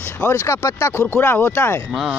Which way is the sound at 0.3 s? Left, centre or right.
Left.